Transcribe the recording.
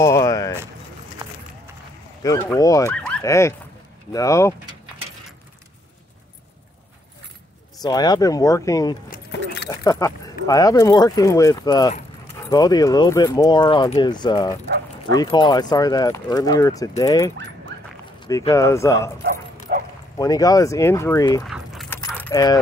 Boy. Good boy. Hey, no. So I have been working with Bodie a little bit more on his recall. I started that earlier today because when he got his injury and